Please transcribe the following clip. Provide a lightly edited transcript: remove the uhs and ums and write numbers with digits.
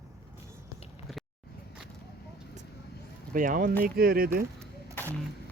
അപ്പോൾ ഞാൻ വന്നേക്ക് കയറിയത്.